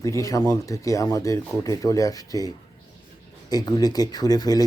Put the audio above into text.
British আমল থেকে আমাদের কোর্টে চলে আসছে, এগুলিকে ছুঁড়ে ফেলে।